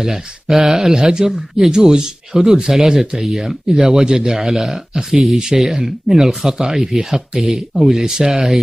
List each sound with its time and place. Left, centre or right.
0.0 s speech: centre